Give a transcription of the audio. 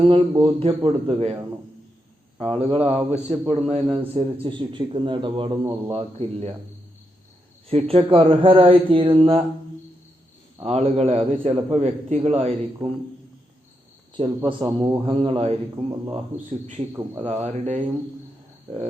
ബോധ്യപ്പെടുത്തുകയാണ്. ആളുകൾ ആവശ്യപ്പെടുന്നതിനനുസരിച്ച് ശിക്ഷിക്കുന്ന ഇടപാടൊന്നും അള്ളാഹ്ക്കില്ല. ശിക്ഷക്ക് അർഹരായി തീരുന്ന ആളുകളെ, അത് ചിലപ്പോൾ വ്യക്തികളായിരിക്കും, ചിലപ്പോൾ സമൂഹങ്ങളായിരിക്കും, അള്ളാഹു ശിക്ഷിക്കും. അതാരുടെയും